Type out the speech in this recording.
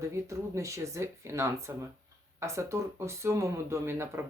Труднощі з фінансами. А Сатурн у сьомому домі на